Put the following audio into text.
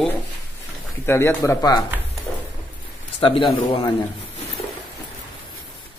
Kita lihat berapa kestabilan ruangannya.